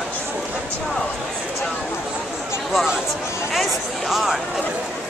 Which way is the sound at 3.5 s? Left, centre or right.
Centre.